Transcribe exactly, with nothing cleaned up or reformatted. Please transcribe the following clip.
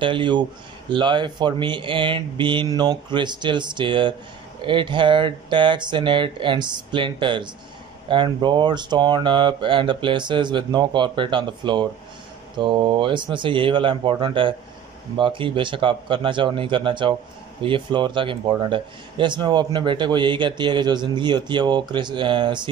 Tell you, life for me ain't been no crystal stair. It had tacks in it and splinters and boards torn up and the places with no carpet on the floor. तो इसमें से यही वाला important है, बाकी बेशक आप करना चाहो, नहीं करना चाहो, तो ये फ्लोर तक इम्पोर्टेंट है। इसमें वो अपने बेटे को यही कहती है कि जो ज़िंदगी होती है वो।